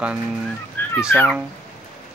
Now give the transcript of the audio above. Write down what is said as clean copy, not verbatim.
Pisang.